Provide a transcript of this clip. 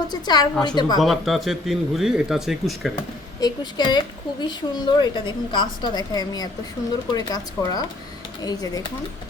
হচ্ছে 4 ভরিতে আর শুধু পাবেন। গলারটা আছে 3 ভরি, এটা আছে 21 ক্যারেট। 21 ক্যারেট, খুবই সুন্দর। এটা দেখুন কাজটা দেখাই আমি, এত সুন্দর করে কাজ করা। এই যে দেখুন।